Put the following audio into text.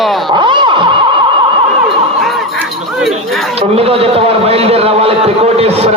9వ జత వారు బయలుదేరి రావాలి. త్రికోటేశ్వర.